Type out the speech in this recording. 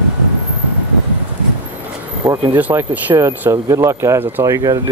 Working just like it should, so good luck, guys. That's all you got to do.